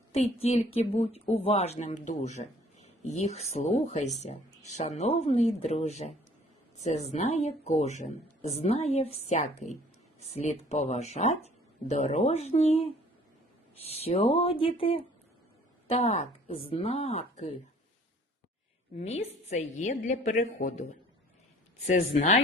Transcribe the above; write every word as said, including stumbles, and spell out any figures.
Ти тільки будь уважним дуже, їх слухайся, шановний друже. Це знає кожен, знає всякий. Слід поважать дорожні. Що, діти? Так, знаки. Місце є для переходу. Це знає.